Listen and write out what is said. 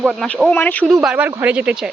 বদমাশ ও, মানে শুধু বারবার ঘরে যেতে চায়।